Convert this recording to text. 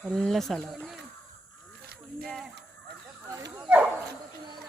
എല്ലാ സ്ഥലവും.